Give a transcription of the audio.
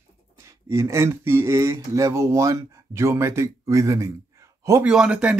In NCEA Level 1 Geometric Reasoning. Hope you understand.